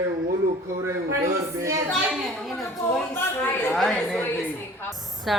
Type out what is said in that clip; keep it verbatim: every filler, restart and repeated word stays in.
ઓલું ખવડાવ્યું, દર બે. એને જોઈ. કાંઈ નહીં.